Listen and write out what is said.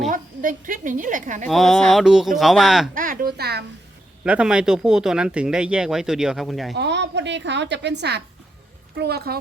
อ๋อในคลิปอย่างนี้เลยค่ะใน อ๋อ โทรศัพท์ ดูของเขามา ดูตาม แล้วทำไมตัวผู้ตัวนั้นถึงได้แยกไว้ตัวเดียวครับคุณยาย อ๋อพอดีเขาจะเป็นสัตว์ กลัวเขา